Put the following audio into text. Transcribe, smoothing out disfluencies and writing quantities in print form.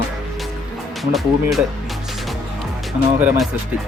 നമ്മുടെ ഭൂമിയുടെ മനോഹരമായ സൃഷ്ടി.